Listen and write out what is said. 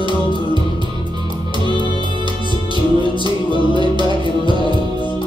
Open. Security will lay back and relax.